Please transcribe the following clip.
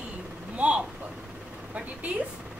Mop. What it is?